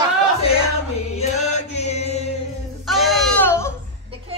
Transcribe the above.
Tell me again. Oh.